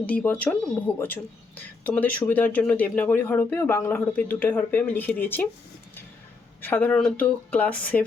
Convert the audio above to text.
দ্বিবচন, বহুবচন। তোমাদের সুবিধার জন্য দেবনাগরী হরফে ও বাংলা হরফে দুটোই হরফে আমি লিখে দিয়েছি। সাধারণত ক্লাস 7।